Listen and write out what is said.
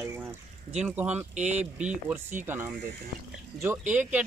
हुए हैं, जिनको हम ए, बी और सी का नाम देते हैं। जो ए।